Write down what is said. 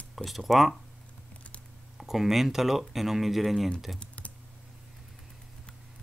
Questo qua commentalo e non mi dire niente.